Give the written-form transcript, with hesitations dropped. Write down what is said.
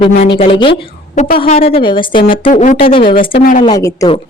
ಅಭಿಮಾನಿಗಳಿಗೆ ಉಪಹಾರದ ವ್ಯವಸ್ಥೆ ಮತ್ತು ಊಟದ ವ್ಯವಸ್ಥೆ ಮಾಡಲಾಗಿತ್ತು.